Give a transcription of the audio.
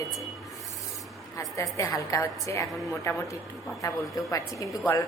আস্তে আস্তে হালকা হচ্ছে, এখন মোটামুটি একটু কথা বলতেও পারছি, কিন্তু গলা।